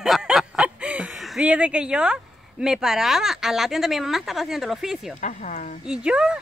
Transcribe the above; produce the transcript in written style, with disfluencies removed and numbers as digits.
Fíjese que yo me paraba al lado donde mi mamá estaba haciendo el oficio. Ajá. Y yo